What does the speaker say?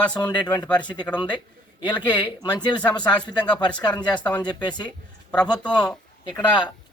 నివాసం ఉండేటువంటి పరిస్థితి ఇక్కడ ఉంది. వీళ్ళకి మంచినీళ్ళ సమస్య శాశ్వతంగా పరిష్కారం చేస్తామని చెప్పేసి ప్రభుత్వం ఇక్కడ.